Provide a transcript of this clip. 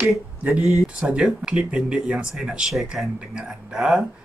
Okey, jadi itu saja klip pendek yang saya nak sharekan dengan anda.